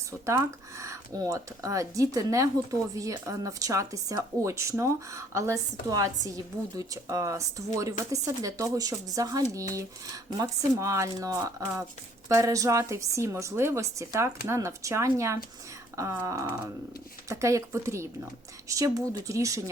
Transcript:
Так? От, діти не готові навчатися очно, але ситуації будуть створюватися для того, щоб взагалі максимально пережати всі можливості, так, на навчання таке, як потрібно. Ще будуть рішення.